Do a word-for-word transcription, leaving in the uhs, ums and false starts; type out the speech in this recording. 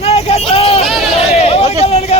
నాయకత్వం. పవన్ కళ్యాణ్.